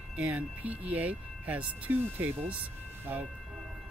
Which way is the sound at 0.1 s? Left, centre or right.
Right.